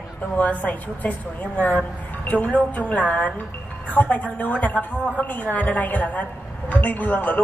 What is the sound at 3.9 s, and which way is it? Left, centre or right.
Music, left.